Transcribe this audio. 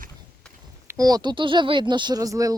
О, тут уже видно, що розлило.